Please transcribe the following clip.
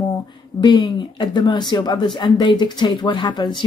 Being at the mercy of others and they dictate what happens.